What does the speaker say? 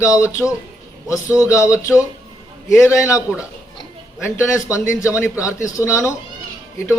కావచ్చు, వస్తువు కావచ్చు, ఏదైనా కూడా వెంటనే స్పందించమని ప్రార్థిస్తున్నాను.